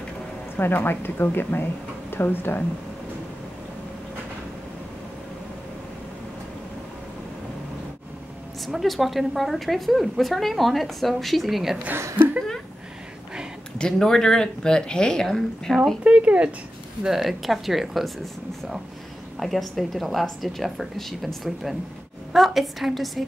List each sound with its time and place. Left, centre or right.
0.6 s a woman's voice: left
8.6 s a woman's voice: centre
13.7 s speech: centre
15.7 s a woman's voice: centre
16.0 s speech: right
17.0 s a woman's voice: centre